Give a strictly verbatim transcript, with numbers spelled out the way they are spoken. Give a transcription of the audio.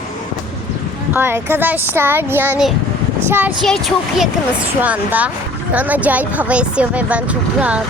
Arkadaşlar, yani çarşıya çok yakınız şu anda. Şu an acayip hava esiyor ve ben çok rahat.